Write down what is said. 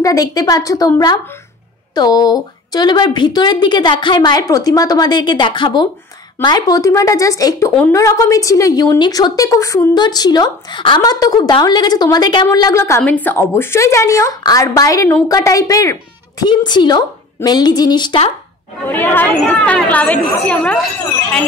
দেখতে পাচ্ছ তোমরা। তো চলো এবার ভিতরের দিকে দেখাই, মায়ের প্রতিমা তোমাদেরকে দেখাবো। মায়ের প্রতিমাটা জাস্ট একটু অন্যরকমই ছিল, ইউনিক, সত্যি খুব সুন্দর ছিল। আমার তো খুব দারুণ লেগেছে, তোমাদের কেমন লাগলো কমেন্টসে অবশ্যই জানিও। আর বাইরে নৌকা টাইপের থিম ছিল মেনলি জিনিসটা। গড়িয়াহাট হিন্দুস্তান ক্লাবে ঢুকছি আমরা।